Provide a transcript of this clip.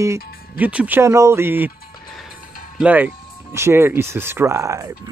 YouTube channel y like, share y subscribe.